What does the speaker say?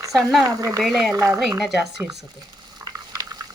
ಸಣ್ಣ ಆದರೆ ಬೇಳೆ ಎಲ್ಲ ಆದರೆ ಇನ್ನೂ ಜಾಸ್ತಿ ಹಿಡಿಸುತ್ತೆ.